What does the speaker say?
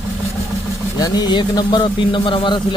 यानी 1 नंबर और 3 नंबर हमारा।